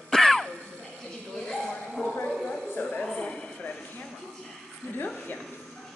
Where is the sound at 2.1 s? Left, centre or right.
Left.